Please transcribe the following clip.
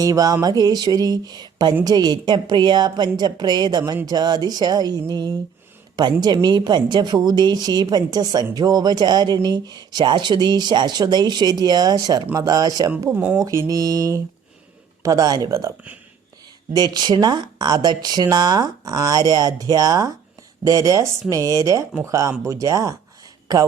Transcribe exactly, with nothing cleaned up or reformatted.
വാമകേശ്വരി പഞ്ചയജ്ഞപ്രിയ പഞ്ചപ്രേതമഞ്ചാതിശായിനി Panchami പഞ്ചഭൂദേശി പഞ്ചസംഖ്യോപചാരിണി Shashwathi ശാശ്വതൈശ്വര്യ ശർമ്മദാ ശംഭുമോഹിനി. പദാനുപദം. Dakshina അദക്ഷിണ Aaradhya ദരസ്മേര മുഖാംബുജ.